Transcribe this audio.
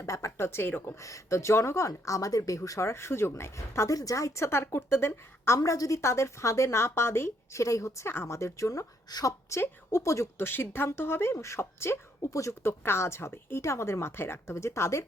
ব্যাপারটা হচ্ছে এরকম। তো জনগণ আমাদের বেহুশ হওয়ার সুযোগ নাই, তাদের যা ইচ্ছা তার করতে দেন। আমরা যদি তাদের ফাঁদে না পা দিই, সেটাই হচ্ছে আমাদের জন্য সবচেয়ে উপযুক্ত সিদ্ধান্ত হবে এবং সবচেয়ে উপযুক্ত কাজ হবে। এইটা আমাদের মাথায় রাখতে হবে যে তাদের।